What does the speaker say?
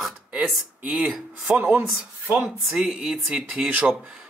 SE von uns, vom CECT Shop.